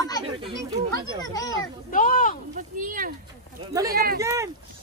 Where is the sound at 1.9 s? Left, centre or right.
Left.